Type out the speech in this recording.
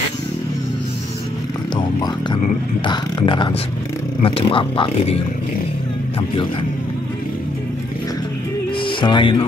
Atau bahkan entah kendaraan macam apa gitu yang ini tampilkan. Selain